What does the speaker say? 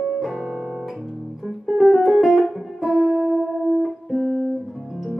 (no speech)